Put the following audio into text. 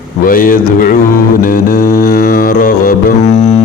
വയദ്ഊനനാ റഗബൻ.